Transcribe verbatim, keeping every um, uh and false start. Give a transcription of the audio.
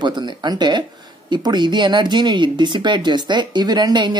పోతుంది. అంటే ఇప్పుడు ఇది ఎనర్జీని డిసిపేట్ చేస్తే ఇవి రెండు ఏం